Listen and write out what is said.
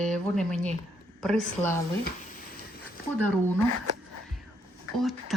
Вони мені прислали в подарунок. От.